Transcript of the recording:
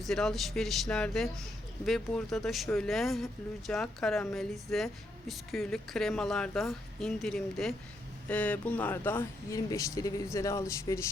Üzeri alışverişlerde. Ve burada da şöyle Luca karamelize bisküvili kremalarda indirimde. Bunlar da 25 TL ve üzeri alışveriş.